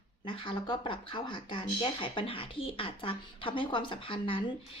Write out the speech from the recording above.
นะคะ แล้วก็ปรับเข้าหาการแก้ไขปัญหาที่อาจจะทำให้ความสัมพันธ์นั้น